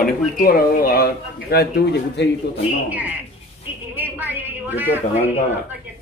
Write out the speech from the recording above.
Nws kuj tuaj los, koj tub ces kuv thiaj tuaj tom no. Kuv tuaj tom no ntag.